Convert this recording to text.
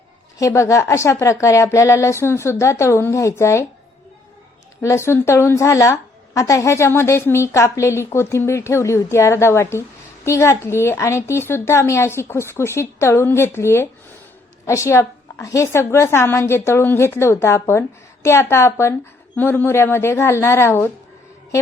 हे बघा, अशा प्रकारे आपल्याला लसूणसुद्धा तळून घ्यायचा आहे. लसूण तळून झाला. आता ह्याच्यामध्येच मी कापलेली कोथिंबीर ठेवली होती अर्धा वाटी, ती घातली आहे आणि ती सुद्धा मी अशी खुसखुशीत तळून घेतली आहे. अशी हे सगळं सामान जे तळून घेतलं होतं आपण, ते आता आपण मुरमुऱ्यामध्ये घालणार आहोत. हे.